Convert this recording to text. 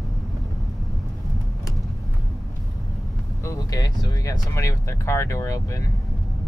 Oh, okay, so we got somebody with their car door open.